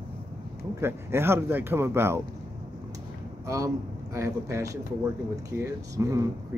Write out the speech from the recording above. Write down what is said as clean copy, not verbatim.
Okay. And how did that come about? I have a passion for working with kids and